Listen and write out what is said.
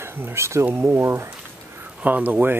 And there's still more on the way.